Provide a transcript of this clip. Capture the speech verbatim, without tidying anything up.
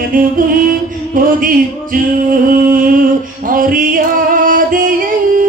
കൊതിച്ചു അറിയാതെ.